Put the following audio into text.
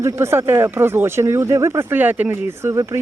Будуть писати про злочин люди, ви представляєте міліцію, ви